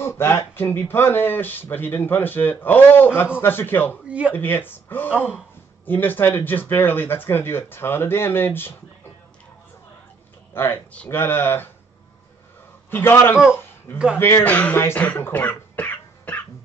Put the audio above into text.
That can be punished, but he didn't punish it. Oh, that should kill. Yep. If he hits. Oh. He mistimed it just barely. That's going to do a ton of damage. All right, he got him. Oh, God. Very nice hit from Corp.